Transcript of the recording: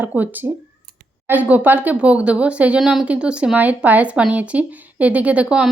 করছি। আজ গোপালকে ভোগ দেবো, সেই জন্য আমি কিন্তু সিমাইয়ের পায়েস বানিয়েছি। এদিকে দেখো আমি।